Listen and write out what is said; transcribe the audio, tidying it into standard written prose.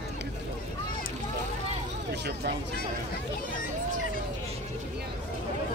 You're bouncing.